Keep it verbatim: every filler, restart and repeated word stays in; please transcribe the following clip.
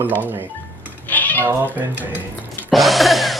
มันร้องไง อ๋อเป็นไปเอง